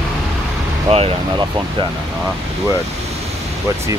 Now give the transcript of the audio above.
هاي هنا la fontaine، هنا الواد، واد.